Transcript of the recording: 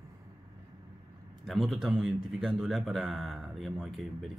La moto estamos identificándola para, digamos, hay que verificar.